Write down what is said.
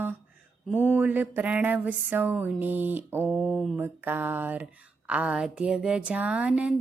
મૂલ પ્રણવ સૌને ઓમકાર, આદ્ય ગજાનંદ.